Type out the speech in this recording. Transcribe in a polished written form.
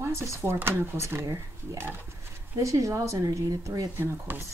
Why is this Four of Pentacles here? Yeah. This is y'all's energy, the Three of Pentacles.